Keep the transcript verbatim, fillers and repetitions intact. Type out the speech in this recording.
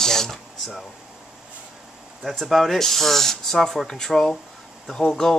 Again. So that's about it for software control. The whole goal.